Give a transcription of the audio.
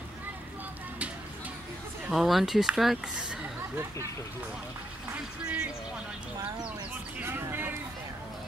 Ball 1, 2 strikes. Tomorrow is the fair.